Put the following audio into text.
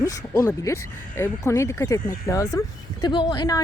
Olabilir. Bu konuya dikkat etmek lazım. Tabii o enerji.